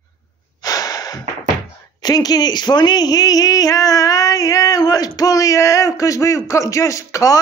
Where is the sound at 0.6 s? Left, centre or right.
Left.